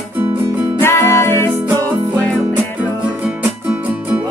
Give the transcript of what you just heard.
Nada de esto fue un error.